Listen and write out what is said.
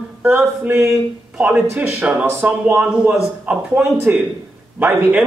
earthly politician or someone who was appointed by the